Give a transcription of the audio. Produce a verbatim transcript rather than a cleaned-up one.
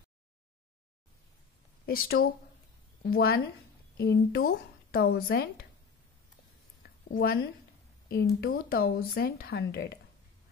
ಎಷ್ಟು? One into thousand, one into thousand hundred.